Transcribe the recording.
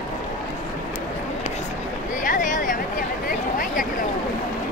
やだやだ、やめてやめて、怖いんだけど。